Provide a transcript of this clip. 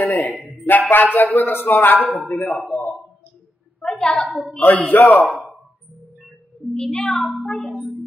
Ngene, nek pancen kowe tresno aku buktine apa? Kowe njaluk bukti. Oh iya. Buktine apa ya?